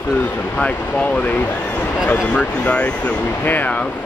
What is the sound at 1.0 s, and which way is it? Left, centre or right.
Speech, left.